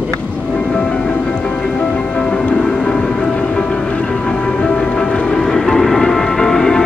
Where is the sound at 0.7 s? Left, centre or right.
Left.